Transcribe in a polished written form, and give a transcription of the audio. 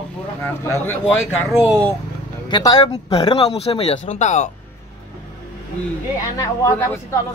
Lah kuwi wohe gak ro. Ketoke bareng kok musimnya ya, serentak kok. Iki enek wong tapi sitok.